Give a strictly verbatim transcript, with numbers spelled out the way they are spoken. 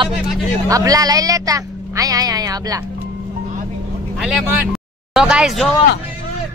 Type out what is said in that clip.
અબલા લઈ લેતા. આય આય આય અબલા. તો ગાઈસ જોવો.